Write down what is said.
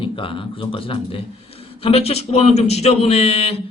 니까 그 전까지는 안 돼. 379번은 좀 지저분해.